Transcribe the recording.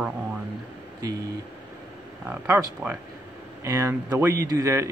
On the power supply. And the way you do that